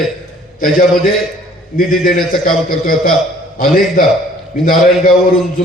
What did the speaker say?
त्याच्यामध्ये निधी देण्याचं काम करतोय. आता अनेकदा मी नारायणगाववरून.